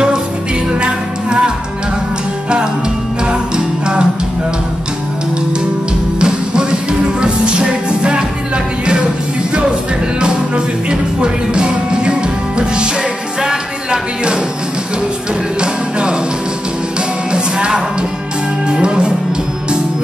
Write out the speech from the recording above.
Well, the universe is shaped exactly like a U. If you go straight along of your inner way, the world you, but you shake exactly like a U. You go straight along enough. That's how the world.